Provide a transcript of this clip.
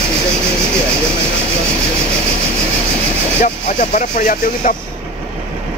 Season में ही है ये महीना पूरा सीजन है। जब अच्छा बर्फ़ पड़ जाती होगी तब।